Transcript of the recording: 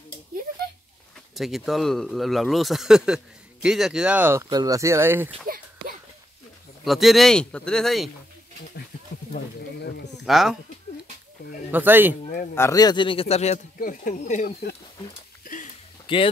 ¿Y eso qué? Se quitó la blusa. Quita, cuidado con el brasier ahí. ¿Lo tiene ahí? ¿Lo tenés ahí? ¿Ah? ¿No está ahí? Arriba tiene que estar, fíjate. ¿Qué es?